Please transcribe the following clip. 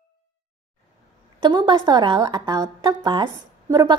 Temu pastoral atau TEPAS merupakan